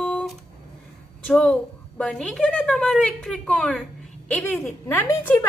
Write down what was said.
જો, બની ગયું ને તમારું એક ત્રિકોણ? એવી રીતના બીજી.